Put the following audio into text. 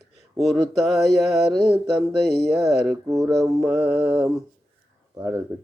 ஒரு தாயாரு தந்தையாரு கூறம்மா. பாடல்.